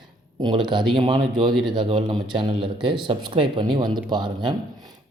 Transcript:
உங்களுக்கு அதிகமான ஜோதிட தகவல் நம்ம சேனலில் இருக்குது. சப்ஸ்கிரைப் பண்ணி வந்து பாருங்கள்.